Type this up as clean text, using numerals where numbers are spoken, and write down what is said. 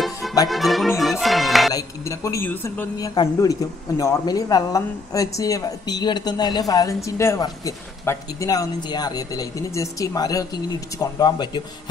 But ഇതിനെക്കൊണ്ട് use ഒന്നുമില്ല. Like ഇതിനെക്കൊണ്ട് use ഉണ്ടോ എന്ന് ഞാൻ കണ്ടുപിടിക്കും. നോർമലി വെള്ളം വെച്ച് തീ കെടുത്തുന്നതല്ലേ ഫയർ എഞ്ചിന്റെ വർക്ക്. ബട്ട് ഇതിനതൊന്നും ചെയ്യാൻ അറിയത്തില്ല. ഇതിന് ജസ്റ്റ് ഈ മരമൊക്കെ ഇങ്ങനെ ഇടിച്ച് കൊണ്ടുപോകാൻ പറ്റും.